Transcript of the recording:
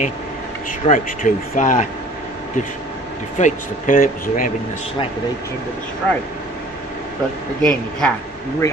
Stroke's too far, defeats the purpose of having the slap at each end of the stroke. But again, you can't.